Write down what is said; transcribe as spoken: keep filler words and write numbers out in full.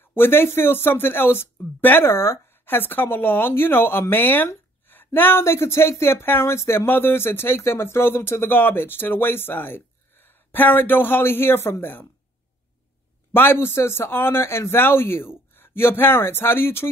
When they feel something else better has come along, you know, a man, now they could take their parents, their mothers, and take them and throw them to the garbage, to the wayside. Parent don't hardly hear from them. Bible says to honor and value your parents. How do you treat